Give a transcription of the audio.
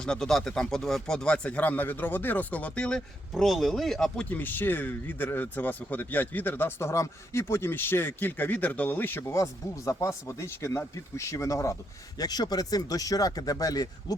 Можна додати там по 20 грам на відро води, розколотили, пролили, а потім іще відер, це у вас виходить 5 відер, да, 100 грам, і потім іще кілька відер долили, щоб у вас був запас водички під кущі винограду. Якщо перед цим дощуряки дебелі.